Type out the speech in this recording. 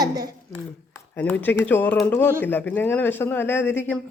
അതിന് ഉച്ചയ്ക്ക് ചോറ് കൊണ്ട് പോകത്തില്ല, പിന്നെ എങ്ങനെ വിശന്ന് വലയാതിരിക്കും.